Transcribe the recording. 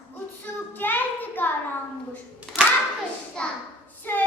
Uçub gəldi qaranquş. Ha qışdan.